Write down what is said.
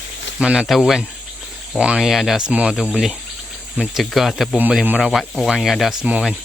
Mana tahu kan orang yang ada asma tu boleh mencegah ataupun boleh merawat orang yang ada asma kan.